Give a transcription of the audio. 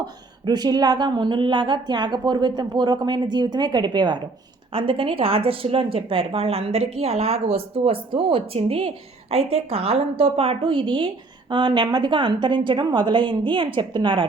ఋషుల్లాగా మునుల్లాగా త్యాగపూర్వకమైన జీవితమే గడిపేవారు. అందుకని రాజర్షులు అని చెప్పారు. వాళ్ళందరికీ అలాగ వస్తూ వస్తూ వచ్చింది. అయితే కాలంతో పాటు ఇది నెమ్మదిగా అంతరించడం మొదలైంది అని చెప్తున్నారు.